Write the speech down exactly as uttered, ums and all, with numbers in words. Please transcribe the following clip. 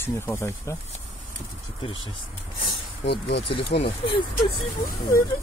Не хватает, да? четыре шесть. Вот два телефона. Спасибо.